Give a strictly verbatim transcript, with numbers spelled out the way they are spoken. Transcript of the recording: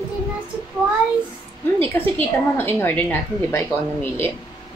Hindi na surprise. Hindi, kasi kita mo nung in-order natin, di ba? Ikaw ang namili.